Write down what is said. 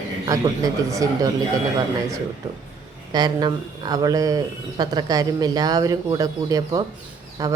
ആ കുട്ടീനെ തിരിച്ച് ഇൻഡോറിലേക്ക് തന്നെ പറഞ്ഞയച്ചു വിട്ടു. കാരണം അവൾ പത്രക്കാരും എല്ലാവരും കൂടെ കൂടിയപ്പോൾ.